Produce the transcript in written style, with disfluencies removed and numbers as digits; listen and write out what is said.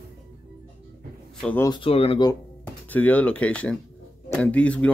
So those two are gonna go to the other location, and these we don't.